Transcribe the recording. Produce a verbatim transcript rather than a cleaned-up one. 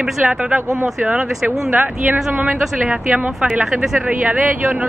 Siempre se les ha tratado como ciudadanos de segunda y en esos momentos se les hacía mofa, la gente se reía de ellos, no